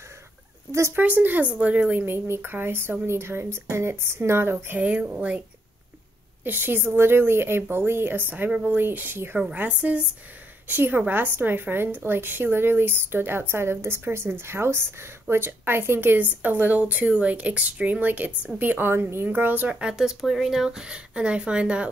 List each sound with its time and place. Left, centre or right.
0.7 s speech: right
0.9 s speech: right
2.0 s speech: right
4.7 s speech: centre
6.4 s a woman's voice: right
9.4 s a woman's voice: right
19.2 s speech: right
20.0 s speech: centre